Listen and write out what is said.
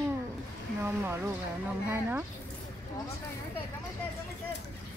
นมหมอลูกแล้วนมให้เนาะ